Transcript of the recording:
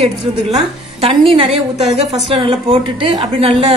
எடுத்துட்டு வந்துக்கலாம். தண்ணி நிறைய ஊற்றாதுங்க. ஃபர்ஸ்ட்ல நல்லா போட்டுட்டு அப்படி நல்லா.